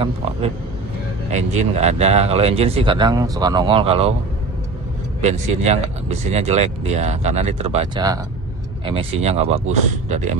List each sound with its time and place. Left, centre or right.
0.0 s speech: centre
5.2 s speech: centre